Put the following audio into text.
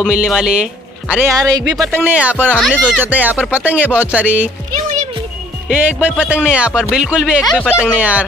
मिलने वाले। अरे यार, एक भी पतंग नहीं यहाँ पर। हमने सोचा था यहाँ पर पतंग है बहुत सारी, एक भी पतंग नहीं यहाँ पर, बिल्कुल भी एक भी पतंग नहीं यार।